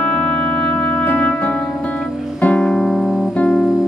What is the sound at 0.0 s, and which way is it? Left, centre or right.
Music, centre.